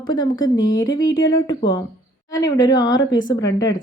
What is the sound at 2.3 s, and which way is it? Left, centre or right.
Speech, centre.